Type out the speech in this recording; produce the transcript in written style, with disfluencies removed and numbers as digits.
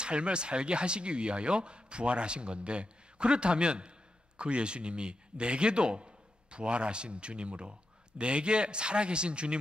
삶을 살게 하시기 위하여 부활하신 건데, 그렇다면 그 예수님이 내게도 부활하신 주님으로, 내게 살아계신 주님.